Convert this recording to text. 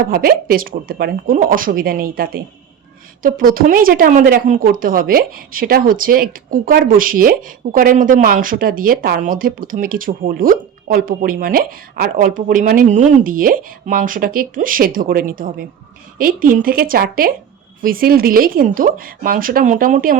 ভাবে পেস্ট করতে পারেন, কোনো অসুবিধা নেই তাতে। তো প্রথমেই যেটা আমাদের এখন করতে হবে সেটা হচ্ছে একটি কুকার বসিয়ে কুকারের মধ্যে মাংসটা দিয়ে তার মধ্যে প্রথমে কিছু হলুদ অল্প পরিমাণে আর অল্প পরিমাণে নুন দিয়ে মাংসটাকে একটু সেদ্ধ করে নিতে হবে। এই 3 থেকে 4টে হুইসেল দিলেই কিন্তু মাংসটা মোটামুটি।